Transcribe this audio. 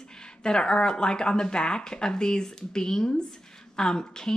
that are like on the back of these beans came.